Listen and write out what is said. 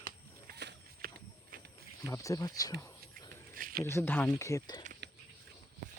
ভাবতে পারছো? এটা হচ্ছে ধান ক্ষেত।